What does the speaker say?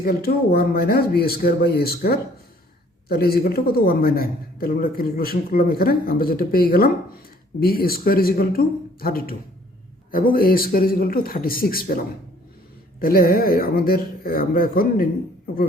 Equal to one minus b square by a square। তাহলে is equal to কত? 1 by 9। তাহলে আমরা calculation করলাম, এখানে আমরা যেটা পেয়ে গেলাম, b square is equal to 32 এবং a square is equal to 36 পেলাম। তাহলে আমরা এখন।